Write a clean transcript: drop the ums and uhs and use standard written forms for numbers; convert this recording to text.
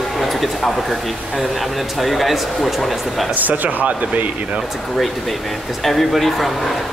Once we get to Albuquerque, and then I'm going to tell you guys which one is the best. That's such a hot debate, you know? It's a great debate, man, because everybody from